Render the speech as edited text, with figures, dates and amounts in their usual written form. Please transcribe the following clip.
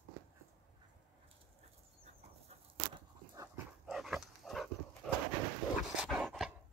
(no speech)